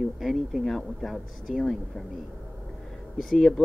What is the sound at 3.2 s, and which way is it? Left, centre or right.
Speech, centre.